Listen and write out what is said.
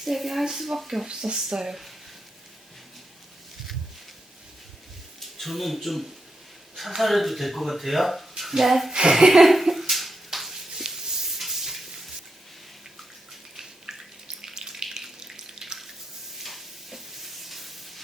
세게 할 수밖에 없었어요. 저는 좀 살살해도 될 것 같아요. 네.